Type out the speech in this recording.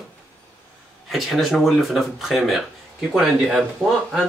حيت حنا شنو ولفنا في ال primaire؟ كيكون عندي un point.